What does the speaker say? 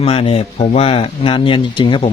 มาเนี่ยผมว่างานเนียนจริงๆครับผม